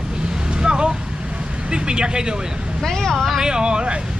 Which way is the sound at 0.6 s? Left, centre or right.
Right.